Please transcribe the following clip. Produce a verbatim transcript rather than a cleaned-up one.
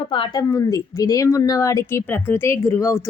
పాఠం ఉంది. వినయం ఉన్నవాడికి ప్రకృతే గురువవుతుంది.